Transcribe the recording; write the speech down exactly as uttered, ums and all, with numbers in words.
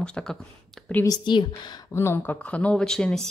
Что как привести в НОМ как нового члена.